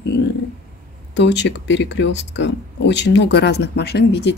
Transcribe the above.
точек перекрестка. Очень много разных машин, видите.